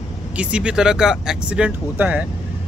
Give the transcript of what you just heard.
किसी भी तरह का एक्सीडेंट होता है।